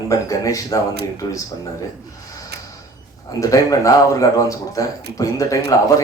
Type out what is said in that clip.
நண்பன் கணேஷ் தான் வந்து இன்ட்ரடியூஸ் பண்ணார். அந்த டைமில் நான் அவருக்கு அட்வான்ஸ் கொடுத்தேன். இப்போ இந்த டைமில் அவர்.